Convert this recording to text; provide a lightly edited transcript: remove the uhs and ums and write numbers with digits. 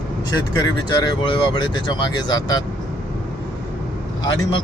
शेतकरी बिचारे भोळे बाबळे त्याच्या मागे जातात आणि मग.